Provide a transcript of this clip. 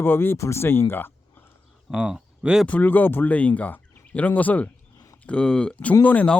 법이 불생인가? 왜 불거불내인가? 이런 것을 그 중론에 나오.